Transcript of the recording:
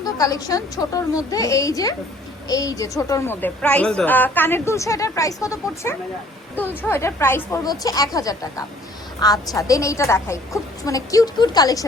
Collection ছোটর মধ্যে, এই যে ছোটর মধ্যে প্রাইস, কানের দুল এটার প্রাইস কত পড়ছে? দুল এটার প্রাইস পড়বে হচ্ছে 1000 টাকা। আচ্ছা, দেন এইটা দেখাই, খুব মানে cute cute collection.